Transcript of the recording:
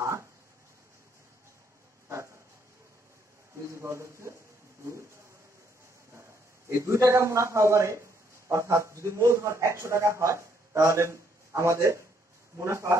8 টাকা, পুঁজি খরচ হচ্ছে 2 টাকা। এই 2 টাকা মুনাফা করে, অর্থাৎ যদি মূলধন 100 টাকা হয় তাহলে আমাদের মুনাফা।